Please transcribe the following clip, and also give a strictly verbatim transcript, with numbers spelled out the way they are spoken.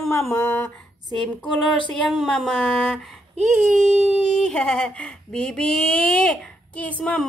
Mama. Same color siyang mama. Hihi. Bibi, kiss mama.